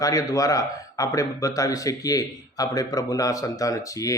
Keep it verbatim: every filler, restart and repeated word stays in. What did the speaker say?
કાર્ય દ્વારા આપણે બતાવી શકીએ આપણે પ્રભુના સંતાન છીએ.